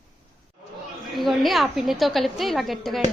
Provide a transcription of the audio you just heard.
ఇదిగోండి, ఆ పిండితో కలిపితే ఇలా గట్టిగా.